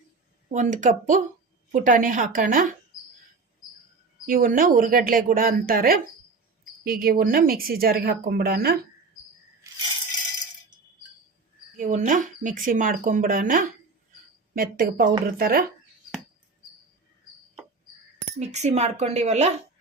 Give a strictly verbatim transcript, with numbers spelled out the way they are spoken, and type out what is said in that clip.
ಒಂದು ಕಪ್ಪು ಪುಟಾಣಿ ಹಾಕೋಣ. ಇವನ್ನ ಹುರ್ಗಡ್ಲೆ ಕೂಡ ಅಂತಾರೆ. ಈಗ ಇವನ್ನ ಮಿಕ್ಸಿ ಜಾರಿಗೆ ಹಾಕ್ಕೊಂಬಿಡೋಣ. ಇವನ್ನ ಮಿಕ್ಸಿ ಮಾಡ್ಕೊಂಬಿಡೋಣ ಮೆತ್ತಗೆ ಪೌಡ್ರ್ ಥರ. ಮಿಕ್ಸಿ ಮಾಡ್ಕೊಂಡಿವಲ್ಲ.